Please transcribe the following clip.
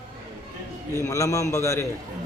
ఈ మల్లమాంబ గారి.